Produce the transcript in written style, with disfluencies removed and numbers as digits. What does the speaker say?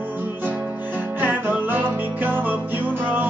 And our love become a funeral.